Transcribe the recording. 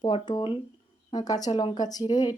পটল, কাঁচা লঙ্কা চিড়ে।